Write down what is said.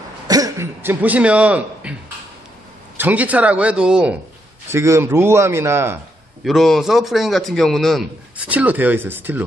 지금 보시면 전기차라고 해도 지금 로우암이나 이런 서브프레임 같은 경우는 스틸로 되어 있어요.